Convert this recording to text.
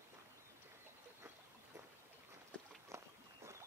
(no speech)